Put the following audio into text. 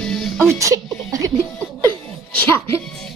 Oh, chat.